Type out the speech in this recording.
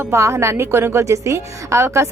వాహనాన్ని కొనుగోలు చేసే అవకాశం.